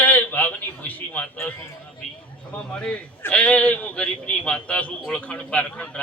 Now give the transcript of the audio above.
ભાવની ભૂસી માતા છું ભાઈ. એ હું ગરીબની માતા છું, ઓળખાણ પારખાણ.